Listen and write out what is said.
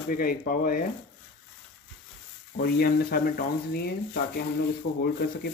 रुपये का एक पाव आया है। और ये हमने साथ में टोंग्स लिए हैं ताकि हम लोग इसको होल्ड कर सकें।